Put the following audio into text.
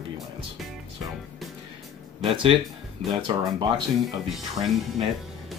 VLANs. So that's it. That's our unboxing of the TRENDnet